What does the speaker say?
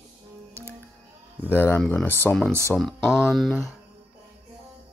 That I'm gonna summon some on.